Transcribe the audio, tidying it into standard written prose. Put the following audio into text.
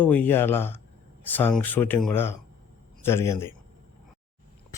ఉయ్యాల song shooting కూడా జరిగింది.